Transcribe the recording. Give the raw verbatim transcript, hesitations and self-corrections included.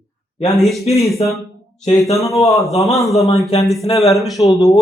Yani hiçbir insan şeytanın o zaman zaman kendisine vermiş olduğu o